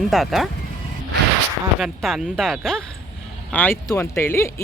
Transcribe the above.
ಹಾಗಂತ ಅಂದಾಗ ಆಯಿತು ಅಂತೇಳಿ.